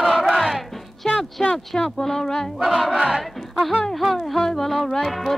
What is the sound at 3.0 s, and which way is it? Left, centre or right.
Battle cry, centre.